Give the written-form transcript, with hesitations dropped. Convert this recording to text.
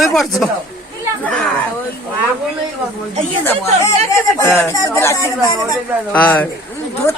পড়ছো? হ্যাঁ। হ্যাঁ।